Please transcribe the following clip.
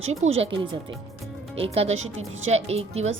पूजा केली जाते. एकादशी तिथीच्या एक दिवस.